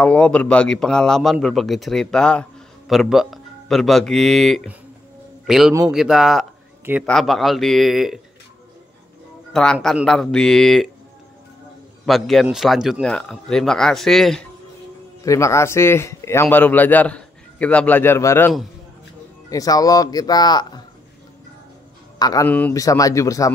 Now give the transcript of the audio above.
Allah berbagi pengalaman, berbagi cerita, berbagi ilmu, kita bakal diterangkan ntar di bagian selanjutnya. Terima kasih. Terima kasih yang baru belajar. Kita belajar bareng. Insya Allah kita akan bisa maju bersama.